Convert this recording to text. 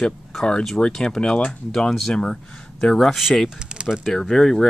Cards, Roy Campanella, Don Zimmer. They're rough shape, but they're very rare.